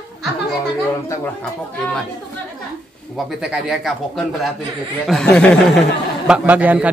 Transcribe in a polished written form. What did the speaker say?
Urang teh ulah kapok ieu mah. Upapi teh ka dia kapokeun berarti kitu we. Bagian.